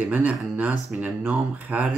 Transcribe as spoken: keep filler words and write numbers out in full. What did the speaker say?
منع الناس من النوم خارج.